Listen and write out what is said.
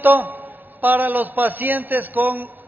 Para los pacientes con